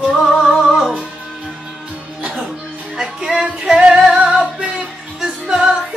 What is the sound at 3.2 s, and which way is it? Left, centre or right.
Music, centre.